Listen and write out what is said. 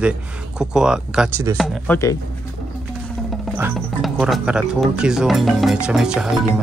で、ここはガチですね。OK。あ、ここらから陶器ゾーンにめちゃめちゃ入ります。